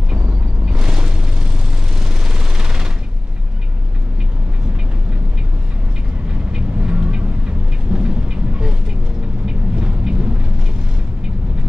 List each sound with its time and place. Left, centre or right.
0.7 s vehicle: right
2.0 s a sound: centre
6.5 s vehicle: right